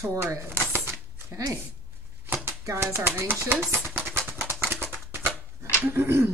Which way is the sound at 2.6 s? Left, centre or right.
Right.